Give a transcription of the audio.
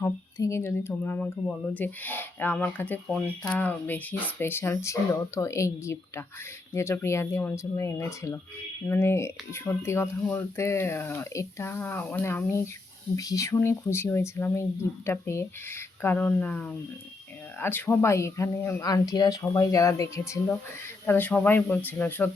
সব থেকে যদি তোমরা আমাকে বলো যে আমার কাছে কোনটা বেশি স্পেশাল ছিল, তো এই গিফটটা যেটা প্রিয়াদি আমার জন্য এনেছিল। মানে সত্যি কথা বলতে এটা মানে আমি ভীষণই খুশি হয়েছিলাম এই গিফটটা পেয়ে। কারণ আর সবাই এখানে আন্টিরা সবাই যারা দেখেছিল তারা সবাই বলছিল।